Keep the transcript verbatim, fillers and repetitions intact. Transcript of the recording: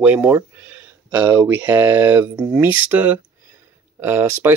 Way more. Uh, we have Mista, uh, Spice.